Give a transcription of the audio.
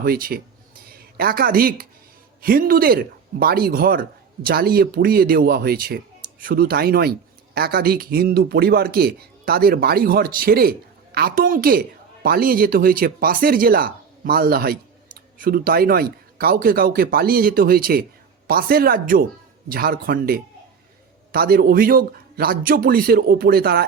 হয়েছে। একাধিক হিন্দুদের বাড়িঘর জ্বালিয়ে পুড়িয়ে দেওয়া হয়েছে। শুধু তাই নয়, একাধিক হিন্দু পরিবারকে তাদের বাড়িঘর ছেড়ে আতঙ্কে পালিয়ে যেতে হয়েছে পাশের জেলা মালদাহায়। শুধু তাই নয়, কাউকে কাউকে পালিয়ে যেতে হয়েছে পাশের রাজ্য ঝাড়খণ্ডে। তাদের অভিযোগ, রাজ্য পুলিশের ওপরে তারা।